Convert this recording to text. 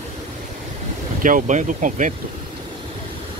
Aqui é o banho do convento.